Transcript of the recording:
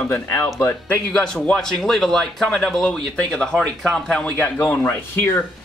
Something out, but thank you guys for watching. Leave a like, comment down below what you think of the Hardy compound we got going right here.